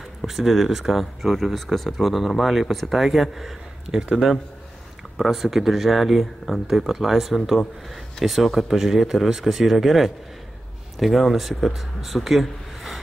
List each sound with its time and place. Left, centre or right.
0.3 s speech: centre
5.1 s speech: centre